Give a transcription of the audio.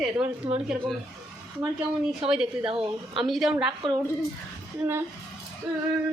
তোমার কীরকম, তোমার কেমন সবাই দেখতে দাও। আমি যদি এখন রাগ করে ওর যদি না।